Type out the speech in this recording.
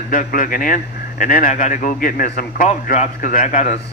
Duck looking in, and then I got to go get me some cough drops because I got a